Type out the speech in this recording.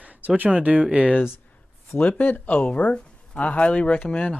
So what you want to do is flip it over. I highly recommend.